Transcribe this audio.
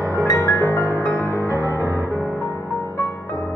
(no speech)